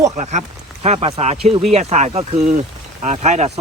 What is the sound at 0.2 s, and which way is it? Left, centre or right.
Speech, right.